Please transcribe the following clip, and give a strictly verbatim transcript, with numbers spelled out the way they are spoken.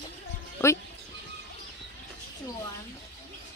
Ui.